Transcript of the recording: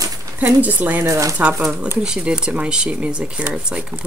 Penny just landed on top of, look what she did to my sheet music here. It's like completely.